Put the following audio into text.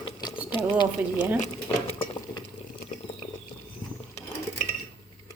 Stove off ചെയ്യാം.